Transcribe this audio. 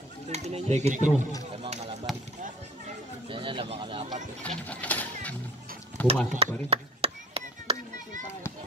Second throw. Lamang kalaban. Yan yan, lamang kami apat. Pumasok pa rin.